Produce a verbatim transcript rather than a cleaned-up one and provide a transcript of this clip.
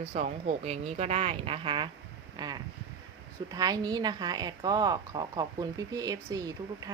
สอง หก อย่างนี้ก็ได้นะคะอ่า สุดท้ายนี้นะคะ แอดก็ขอขอบคุณพี่ๆ FC ทุกๆท่าน